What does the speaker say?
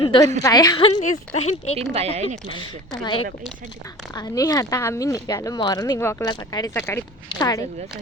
दोन पायावर दिसत. तीन बाया आहे आणि एक माणूस आहे. हा, आणि आता आम्ही निघालो मॉर्निंग वॉकला सकाळी सकाळी साडे.